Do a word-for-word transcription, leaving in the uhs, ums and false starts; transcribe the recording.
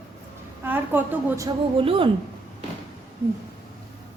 আর কত গোছাবো বলুন?